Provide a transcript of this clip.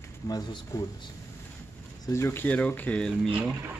más oscuros. Entonces yo quiero que el mío